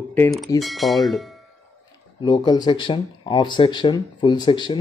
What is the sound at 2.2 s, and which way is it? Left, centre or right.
Speech, centre.